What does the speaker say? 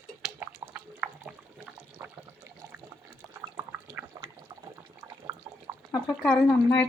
അപ്പോൾ കറി നന്നായിട്ട്.